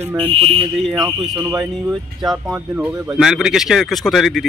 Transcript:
मैनपुरी में दी है, यहाँ कोई सुनवाई नहीं हुई, 4-5 दिन हो गए। मैनपुरी किसको तहरीर दी थी?